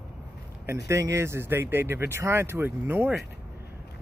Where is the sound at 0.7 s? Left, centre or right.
Right.